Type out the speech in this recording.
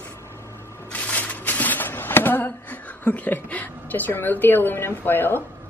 Okay. Just remove the aluminum foil.